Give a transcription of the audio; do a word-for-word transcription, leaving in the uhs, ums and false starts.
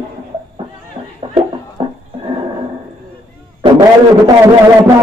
Kembali kita berhadapan.